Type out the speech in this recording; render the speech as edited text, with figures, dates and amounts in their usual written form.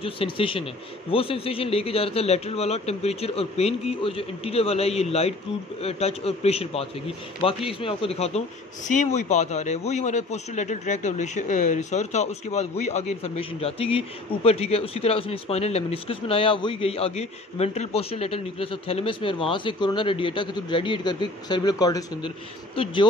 जो सेंसेशन है वो सेंसेशन लेके जा रहा था लेटरल वाला टेम्परेचर और पेन की, और जो इंटीरियर वाला है ये light crude touch और प्रेशर पाथवे की। बाकी इसमें आपको दिखाता हूँ सेम वही पाथ आ रहा है, वही हमारे poster lateral tract research था, उसके बाद वही आगे इन्फॉर्मेशन जाती गई ऊपर, ठीक है। उसी तरह उसने स्पाइनल लेमिनिस्कस बनाया, वही गई आगे ventral posterolateral nucleus of thalamus में, और वहाँ से कोरोना रेडिएटा के थ्रू रेडिएट करके सेरेब्रल कॉर्टेक्स के अंदर। तो जो